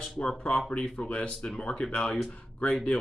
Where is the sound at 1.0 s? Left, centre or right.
Left.